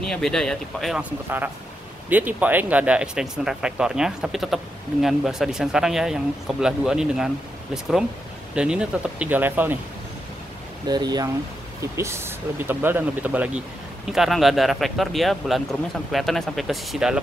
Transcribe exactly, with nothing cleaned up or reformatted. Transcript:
Ini ya beda ya, tipe E langsung ketara. Dia tipe E nggak ada extension reflektornya, tapi tetap dengan bahasa desain sekarang ya, yang kebelah dua nih dengan list chrome. Dan ini tetap tiga level nih, dari yang tipis, lebih tebal, dan lebih tebal lagi. Ini karena nggak ada reflektor, dia belahan chrome-nya sampai kelihatannya sampai ke sisi dalam.